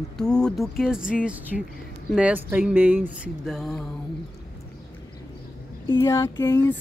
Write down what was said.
Tudo que existe nesta imensidão. E há quem